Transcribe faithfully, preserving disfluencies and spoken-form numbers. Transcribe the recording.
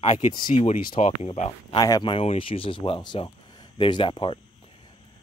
I could see what he's talking about. I have my own issues as well, so there's that part.